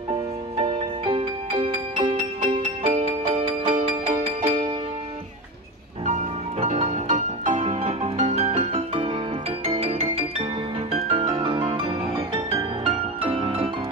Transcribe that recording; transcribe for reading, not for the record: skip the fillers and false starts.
(no speech)